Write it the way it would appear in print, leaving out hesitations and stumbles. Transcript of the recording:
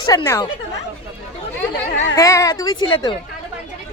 নাও। হ্যাঁ হ্যাঁ, তুমি ছিলে তো।